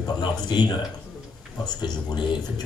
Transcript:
Pendant presque une heure, parce que je voulais effectuer.